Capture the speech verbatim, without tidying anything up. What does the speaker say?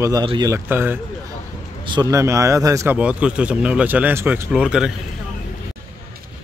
बाज़ार ये लगता है, सुनने में आया था इसका बहुत कुछ, तो हमने बोला चलें इसको एक्सप्लोर करें।